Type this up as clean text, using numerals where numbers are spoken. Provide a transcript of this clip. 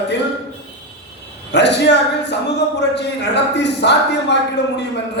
ரஷ்யாவில் சமூக புரட்சியை நடத்தி சாத்தியமாக்கிட முடியும் என்ற.